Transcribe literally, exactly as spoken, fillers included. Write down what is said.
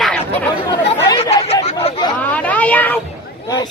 ஆடாயா.